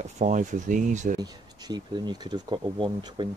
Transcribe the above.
Five of these are cheaper than you could have got a 120.